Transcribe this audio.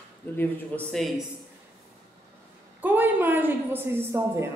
Do livro de vocês. Qual a imagem que vocês estão vendo?